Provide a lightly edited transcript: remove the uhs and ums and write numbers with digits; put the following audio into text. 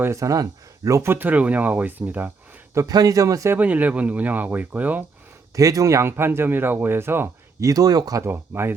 해서는 로프트를 운영하고 있습니다. 또 편의점은 세븐일레븐 운영하고 있고요. 대중 양판점이라고 해서 이도요카도 많이.